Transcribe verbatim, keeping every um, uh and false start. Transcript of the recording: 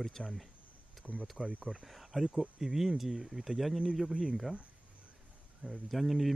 Cyane twumva twabikora, ariko ibindi bitajyanye n'ibyo guhinga, bijyanye.